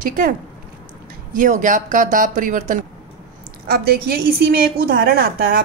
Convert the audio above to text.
ठीक है, ये हो गया आपका दाब परिवर्तन। अब देखिए इसी में एक उदाहरण आता है।